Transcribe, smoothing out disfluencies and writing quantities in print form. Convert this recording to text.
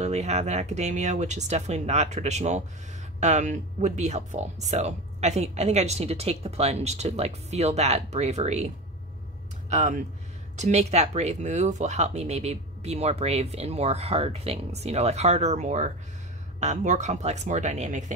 Have in academia, which is definitely not traditional, would be helpful. So I think I just need to take the plunge to like feel that bravery. To make that brave move will help me maybe be more brave in more hard things, you know, like harder, more complex, more dynamic things.